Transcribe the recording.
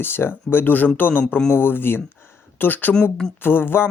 Байдужим тоном промовив він. Тож чому б вам